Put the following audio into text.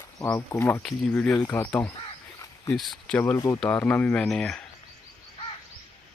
आपको माखी की वीडियो दिखाता हूँ। इस चवल को उतारना भी मैंने है।